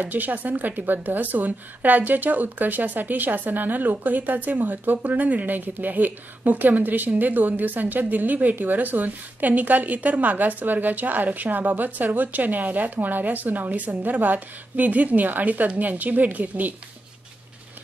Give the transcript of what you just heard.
राज्य शासन कटिबद्ध असून राज्याच्या उत्कर्षासाठी शासनानं लोकहिताचे महत्त्वपूर्ण निर्णय घेतले आहे. मुख्यमंत्री शिंदे 2 दिवसांच्या दिल्ली भेटीवर असून त्यांनी काल इतर मागास वर्गाच्या आरक्षणाबाबत सर्वोच्च न्यायालयात होणाऱ्या सुनावणीसंदर्भात विधिज्ञ आणि तज्ज्ञांची भेट घेतली.